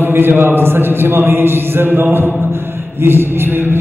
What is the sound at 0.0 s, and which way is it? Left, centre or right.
A man's voice, right.